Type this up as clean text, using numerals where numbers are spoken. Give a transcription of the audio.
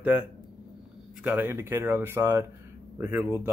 That. It's got an indicator on the side. Right here, a little dot.